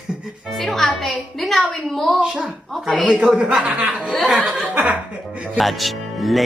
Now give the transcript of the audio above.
Sinong ate? Linawin mo. Siya. Okay. Kala mo ikaw na. Much.